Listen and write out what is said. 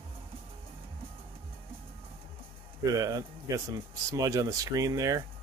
Look at that, got some smudge on the screen there.